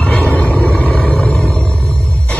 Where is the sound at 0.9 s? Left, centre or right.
Centre.